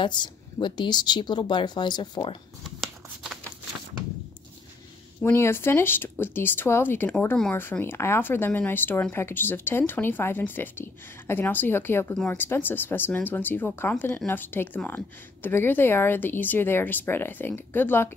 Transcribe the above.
That's what these cheap little butterflies are for. When you have finished with these 12, you can order more from me. I offer them in my store in packages of 10, 25, and 50. I can also hook you up with more expensive specimens once you feel confident enough to take them on. The bigger they are, the easier they are to spread, I think. Good luck.